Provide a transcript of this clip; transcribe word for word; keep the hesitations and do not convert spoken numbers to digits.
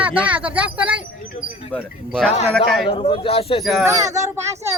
दहा हजार जास्त नाही. बरं, शासनाला काय? दहा हजार रुपये असे. दहा हजार रुपये असे.